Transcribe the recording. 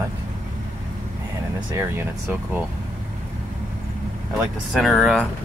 Man, and this air unit's so cool. I like the center.